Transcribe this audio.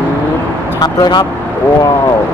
ชัดเลยครับ ว้าว